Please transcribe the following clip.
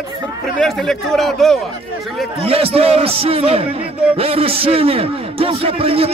Primește lectura a doua. Este o rușine! O rușine! Cum s-a primit?